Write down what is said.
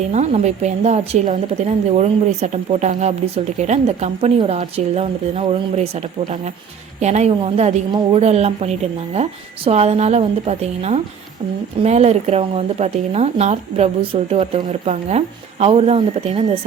நம்ம இப்போ எந்த ஆட்சியில் வந்து பார்த்திங்கன்னா இந்த ஒழுங்குமுறை சட்டம் போட்டாங்க அப்படின்னு சொல்லிட்டு கேட்டால், இந்த கம்பெனியோட ஆட்சியில் தான் வந்து பார்த்திங்கன்னா ஒழுங்குமுறை சட்டம் போட்டாங்க. ஏன்னா இவங்க வந்து அதிகமாக ஊழல்லாம் பண்ணிட்டு இருந்தாங்க. ஸோ அதனால் வந்து பார்த்திங்கன்னா மேலே இருக்கிறவங்க வந்து பார்த்திங்கன்னா நார்த் பிரபு சொல்லிட்டு ஒருத்தவங்க இருப்பாங்க. அவர் தான் வந்து பார்த்திங்கன்னா இந்த